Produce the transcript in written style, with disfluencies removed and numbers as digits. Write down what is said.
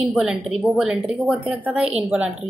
Involuntary. वो voluntary को करके रखता था, इनवॉलंटरी।